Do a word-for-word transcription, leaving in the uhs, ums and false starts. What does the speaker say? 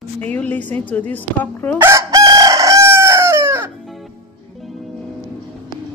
Can you listen to this cockerel?